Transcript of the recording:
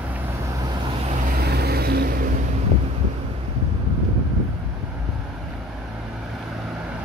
(no speech)